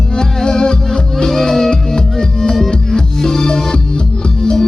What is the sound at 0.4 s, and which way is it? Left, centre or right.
Music, left.